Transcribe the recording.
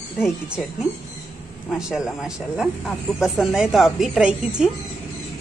दही की चटनी। माशाल्लाह माशाल्लाह, आपको पसंद आए तो आप भी ट्राई कीजिए।